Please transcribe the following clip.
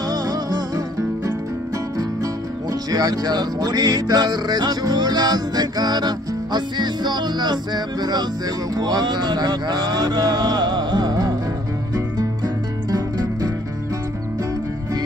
Muchachas bonitas, rechulas de cara, así son las hembras de Guadalajara.